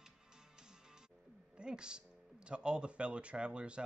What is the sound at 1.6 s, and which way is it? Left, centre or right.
A man's voice, right.